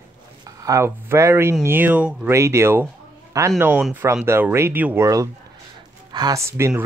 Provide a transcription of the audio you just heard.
A very new radio, unknown from the radio world, has been